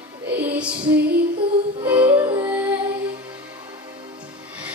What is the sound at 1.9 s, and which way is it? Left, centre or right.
Music, centre.